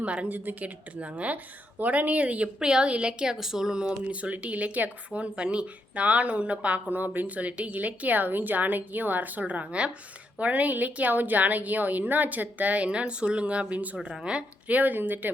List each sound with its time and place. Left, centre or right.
0.0 s a woman's voice: right
0.3 s a woman's voice: right
0.6 s speech: right
2.6 s a woman's voice: right
3.3 s a woman's voice: centre
4.0 s a woman's voice: right
14.7 s a woman's voice: right